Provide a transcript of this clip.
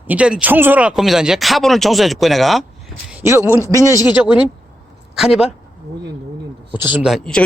이제 청소를 할 겁니다. 이제 카본을 청소해 줄 거야, 내가. 이거 몇 년식이죠, 고객님? 카니발? 5년. 좋습니다. 이제.